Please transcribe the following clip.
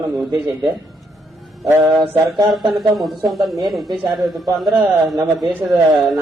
ನಮ್ಮ ಉದ್ದೇಶ ಐತೆ. ಸರ್ಕಾರ ತನಕ ಮುಟ್ಟಿಸುವಂತ ಮೇನ್ ಉದ್ದೇಶ ಯಾವ್ದಪ್ಪ ಅಂದ್ರ ನಮ್ಮ ದೇಶದ.